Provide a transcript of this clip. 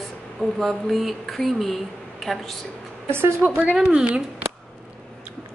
Lovely creamy cabbage soup. This is what we're gonna need.